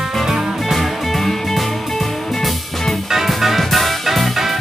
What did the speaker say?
(no speech)